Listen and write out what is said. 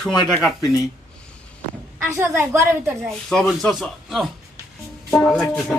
সময়টা কাটবি নি। আসো যাই, ঘরের ভিতর যাই। চল চ চ, ভালো লাগতেছে।